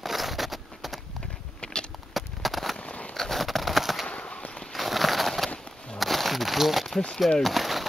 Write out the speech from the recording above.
Should have brought Pisco.